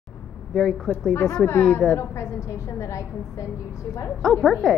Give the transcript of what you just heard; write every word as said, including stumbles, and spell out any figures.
Very quickly, this would be the little presentation that I can send you to. Why don't you Oh, perfect.